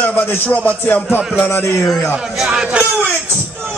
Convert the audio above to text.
This Robert and Popular in the area. Do it!